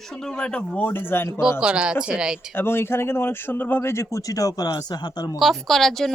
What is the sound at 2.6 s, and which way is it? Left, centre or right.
Speech, left.